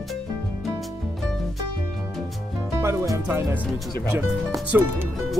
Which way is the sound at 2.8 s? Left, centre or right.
Right.